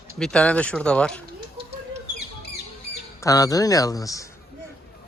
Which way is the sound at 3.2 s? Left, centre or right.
Centre.